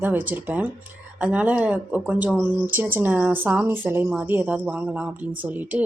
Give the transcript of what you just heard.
தான் வச்சுருப்பேன். அதனால் கொஞ்சம் சின்ன சின்ன சாமி சிலை மாதிரி ஏதாவது வாங்கலாம் அப்படின்னு சொல்லிட்டு.